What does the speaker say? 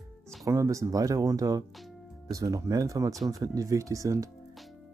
Scrollen wir ein bisschen weiter runter, bis wir noch mehr Informationen finden, die wichtig sind.